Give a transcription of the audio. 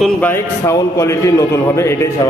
নতুন bike, sound quality নতুন হবে, এটাই স্বাভাবিক।